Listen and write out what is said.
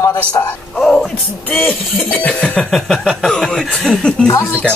までした。 Oh, it's dead. This is the